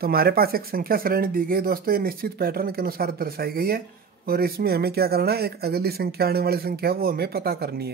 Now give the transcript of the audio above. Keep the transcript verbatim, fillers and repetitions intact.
तो हमारे पास एक संख्या श्रेणी दी गई दोस्तों, ये निश्चित पैटर्न के अनुसार दर्शाई गई है और इसमें हमें क्या करना है, एक अगली संख्या आने वाली संख्या वो हमें पता करनी है।